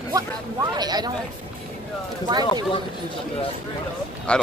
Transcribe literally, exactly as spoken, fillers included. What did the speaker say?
What? Why? I don't. Like, why are they rude? I don't.